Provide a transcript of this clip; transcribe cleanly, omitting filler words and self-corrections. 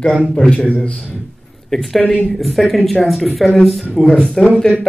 Gun purchases. Extending a second chance to felons who have served their